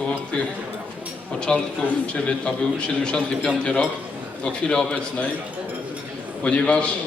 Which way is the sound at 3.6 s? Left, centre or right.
Left.